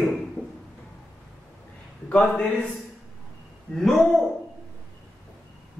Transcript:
Because there is no